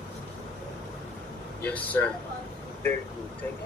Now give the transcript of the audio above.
Yes, sir. Very good. Thank you.